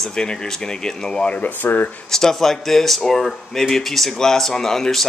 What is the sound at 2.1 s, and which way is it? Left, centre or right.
Speech, centre.